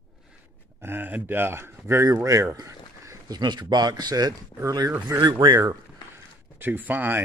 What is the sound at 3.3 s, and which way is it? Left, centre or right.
Speech, right.